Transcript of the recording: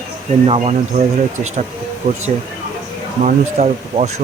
নামানো ধরে ধরে চেষ্টা করছে। মানুষ তার।